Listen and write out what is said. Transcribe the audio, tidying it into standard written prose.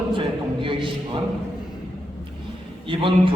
번째 동기의식은 이번.